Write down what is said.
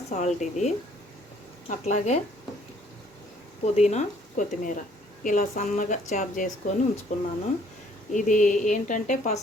Salt ఇది. అట్లాగే పుదీనా, కొత్తిమీర ఇలా సన్నగా చాప్ చేసుకొని ఉంచుకున్నాను. ఇది ఏంటంటే.